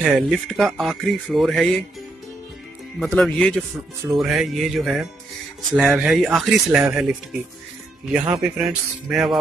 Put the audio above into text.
है। लिफ्ट का आखिरी फ्लोर है ये, मतलब ये जो फ्लोर है, ये जो है स्लैब है, ये आखिरी स्लैब है लिफ्ट की। यहाँ पे फ्रेंड्स मैं अब।